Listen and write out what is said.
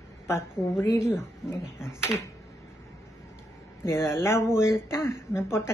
Para cubrirlo, mira, así. Le da la vuelta, no importa.